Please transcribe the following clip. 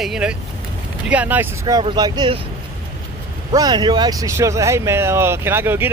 You know, you got nice subscribers like this. Brian here actually shows up, hey man, can I go get